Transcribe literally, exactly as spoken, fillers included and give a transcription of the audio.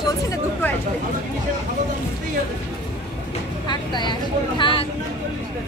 বলছি না দুটো আসবে। থাক তাই, থাক।